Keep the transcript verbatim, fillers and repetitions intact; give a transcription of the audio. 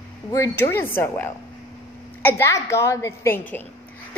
We're doing so well. And that got me thinking.